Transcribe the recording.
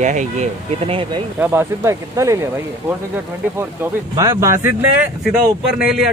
क्या है ये? कितने है भाई? क्या बासित भाई कितना ले लिया भाई? 4 6 24 24। भाई बासित ने सीधा ऊपर नहीं लिया।